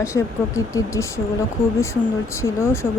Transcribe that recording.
সে প্রকৃতির দৃশ্যগুলো খুবই সুন্দর ছিল। সবুজ।